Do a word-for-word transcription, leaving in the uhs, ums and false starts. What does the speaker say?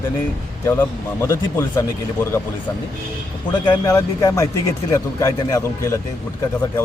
त्यांनी त्याला म- मदतही पोलिसांनी केली, बोरगाव पोलिसांनी. पुढे काय मला मी काय माहिती घेतली यातून काय त्यांनी अजून केलं, ते गुटखा कसा ठेवला.